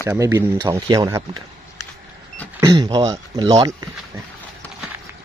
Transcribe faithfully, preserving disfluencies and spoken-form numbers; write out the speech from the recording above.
จะไม่บินสองเที่ยวนะครับ เพราะว่ามันร้อน